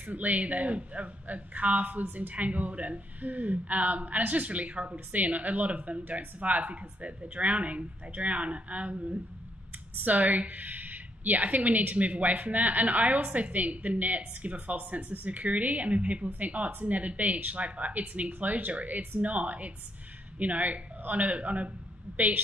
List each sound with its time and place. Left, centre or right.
0.0 s a woman's voice: right
10.0 s a woman's voice: right